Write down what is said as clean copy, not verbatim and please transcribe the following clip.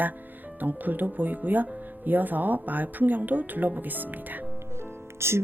넝쿨도 보이고요. 이어서 마을 풍경도 둘러보겠습니다.